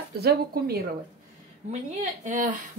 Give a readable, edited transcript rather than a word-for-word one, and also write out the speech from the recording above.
Завакуумировать. Мне